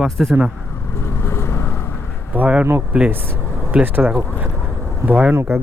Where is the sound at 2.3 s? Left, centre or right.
Right.